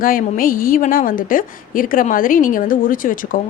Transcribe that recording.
வெங்காயமுமே ஈவனாக வந்துட்டு இருக்கிற மாதிரி நீங்கள் வந்து உரித்து வச்சுக்கோங்க.